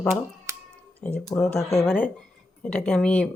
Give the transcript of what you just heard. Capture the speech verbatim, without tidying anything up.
পারো। এই যে পুরো দেখো, এবারে এটাকে আমি।